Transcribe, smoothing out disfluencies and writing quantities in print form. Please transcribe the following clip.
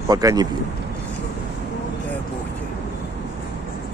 Пока не пью. Дай Бог тебе.